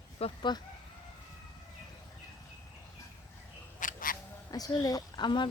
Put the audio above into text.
Bax, bax. আসলে আমার।